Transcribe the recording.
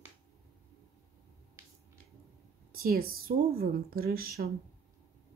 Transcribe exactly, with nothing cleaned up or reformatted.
Тесовым крышам.